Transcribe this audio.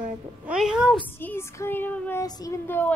My house is kind of a mess, even though